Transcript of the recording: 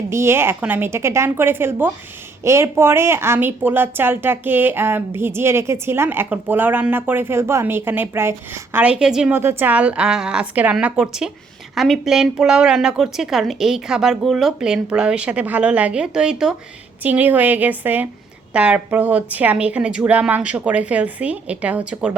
দিয়ে এখন আমি এটাকে ডান করে ফেলবো। এরপরে আমি পোলার চালটাকে ভিজিয়ে রেখেছিলাম, এখন পোলাও রান্না করে ফেলবো। আমি এখানে প্রায় 2.5 কেজির মতো চাল আজকে রান্না করছি। আমি প্লেন পোলাও রান্না করছি, কারণ এই খাবারগুলো প্লেন পোলাওয়ের সাথে ভালো লাগে। তো এই তো চিংড়ি হয়ে গেছে। তারপর হচ্ছে আমি এখানে ঝুরা মাংস করে ফেলছি, এটা হচ্ছে।